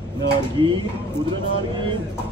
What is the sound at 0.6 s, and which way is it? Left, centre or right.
Music, centre.